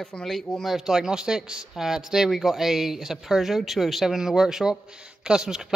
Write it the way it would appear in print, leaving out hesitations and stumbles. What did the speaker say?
From Elite Automotive Diagnostics. Today we got it's a Peugeot 207 in the workshop. Customers